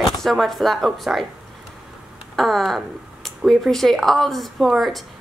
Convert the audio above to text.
So much for that. Oh, sorry. We appreciate all the support.